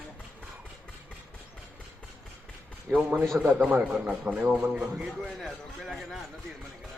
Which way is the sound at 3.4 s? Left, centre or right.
Right.